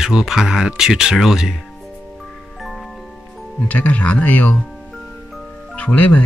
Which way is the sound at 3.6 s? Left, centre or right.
Centre.